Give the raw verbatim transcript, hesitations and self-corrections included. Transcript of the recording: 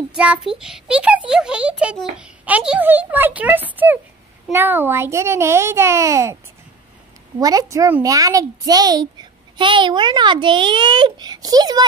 Duffy, because you hated me and you hate my dress too. No, I didn't hate it. What a dramatic date. Hey, we're not dating. She's my